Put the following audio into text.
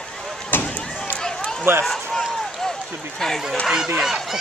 Left to become the AD at.